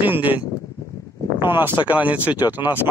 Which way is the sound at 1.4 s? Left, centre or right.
Right.